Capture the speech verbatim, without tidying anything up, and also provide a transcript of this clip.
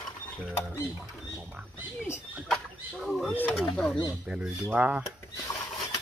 Ke rumah Om Akbar. Salam dari P L W dua.